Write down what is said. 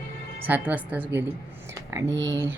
7 वाजताच गेली आणि.